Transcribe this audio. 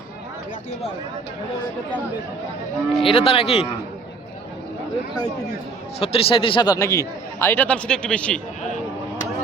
এটার দাম একই 36-37 হাজার নাকি? আর এটার দাম শুধু একটু বেশি।